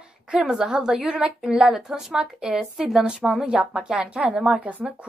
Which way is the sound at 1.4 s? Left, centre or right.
Centre.